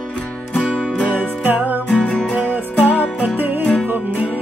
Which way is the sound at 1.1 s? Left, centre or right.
Right.